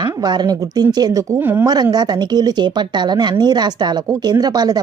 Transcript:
వారిని గుర్తించేందుకు ముమ్మరంగా తనిఖీలు చేపట్టాలని అన్ని రాష్ట్రాలకు, కేంద్రపాలిత